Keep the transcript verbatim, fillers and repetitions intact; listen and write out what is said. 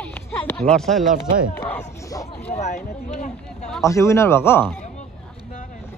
लड्छ है, लड्छ है। अस्ति विनर भएको।